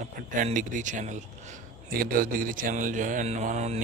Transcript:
आपका 10 degree channel, देखिए 10 degree channel जो है अंडमान और।